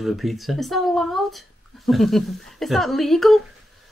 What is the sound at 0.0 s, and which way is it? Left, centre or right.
Speech, centre.